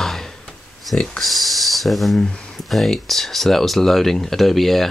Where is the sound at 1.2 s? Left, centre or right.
Centre.